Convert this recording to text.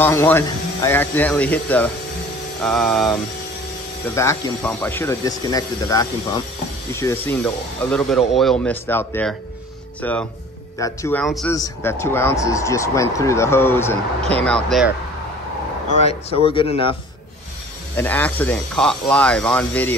Wrong one. I accidentally hit the vacuum pump. I should have disconnected the vacuum pump. You should have seen a little bit of oil mist out there. So that 2 ounces just went through the hose and came out there. All right, so we're good enough. An accident caught live on video.